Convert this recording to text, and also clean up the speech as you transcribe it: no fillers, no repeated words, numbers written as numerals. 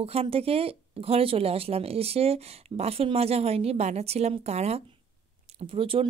ওখান থেকে ঘরে চলে আসলাম। এসে বাসন মাজা হয়নি, বানাচ্ছিলাম কাড়া। প্রচণ্ড।